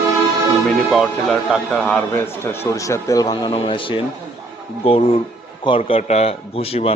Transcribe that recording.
Mini power tiller, tractor harvest, সরিষার তেল ভাঙানো মেশিন, গরুর খড় কাটা, ভুসি।